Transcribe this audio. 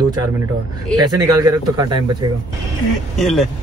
2-4 minute और पैसे निकाल के रख तो कहाँ टाइम बचेगा। ये ले।